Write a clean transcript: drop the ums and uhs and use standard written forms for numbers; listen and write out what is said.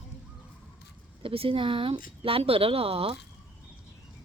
จะไปซื้อน้ำร้านเปิดแล้วเหรอ?